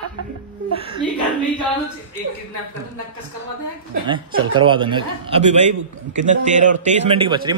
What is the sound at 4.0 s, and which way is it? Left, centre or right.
Speech, centre.